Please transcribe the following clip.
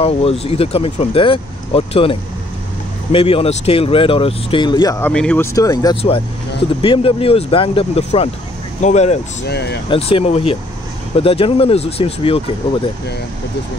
Was either coming from there or turning. Maybe on a stale red or a stale, yeah, I mean, he was turning, that's why. Yeah. So the BMW is banged up in the front, nowhere else. Yeah. And same over here. But that gentleman seems to be okay over there. Yeah, but this one.